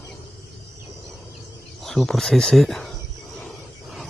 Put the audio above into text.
Super size.